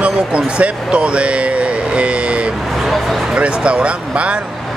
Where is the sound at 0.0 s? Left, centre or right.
Right.